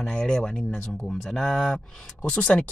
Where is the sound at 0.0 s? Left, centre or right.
Centre.